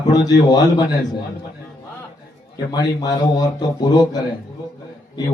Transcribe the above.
આપણો જે હોલ બને છે કે મારી મારો વર તો પૂરો કરે. એ.